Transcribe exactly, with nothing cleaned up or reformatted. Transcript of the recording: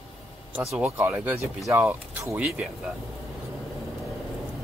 但是我搞了一个就比较土一点的。